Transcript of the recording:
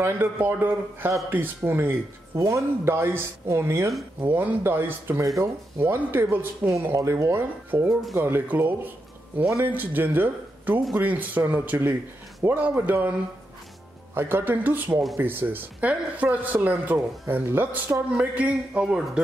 Coriander powder, half teaspoon each. 1 diced onion, 1 diced tomato, 1 tablespoon olive oil, 4 garlic cloves, 1 inch ginger, 2 green serrano chili. What I've done, I cut into small pieces, and fresh cilantro. And let's start making our